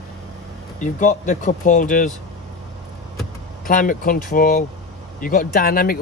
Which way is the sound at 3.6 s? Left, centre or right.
Left.